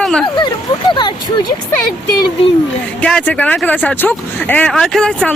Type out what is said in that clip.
İnsanların bu kadar çocuk sevdiklerini bilmiyorum. Gerçekten arkadaşlar çok arkadaş.